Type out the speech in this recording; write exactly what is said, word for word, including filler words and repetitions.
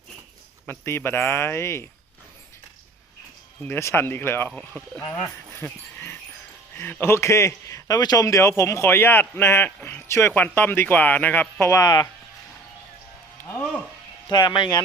มันตีบ่ได้ เนื้อสั่นอีกแล้ว มามา โอเคท่านผู้ชมเดี๋ยวผมขออนุญาตนะฮะช่วยควานต้อมดีกว่านะครับ เพราะว่า เอา ถ้าไม่งั้น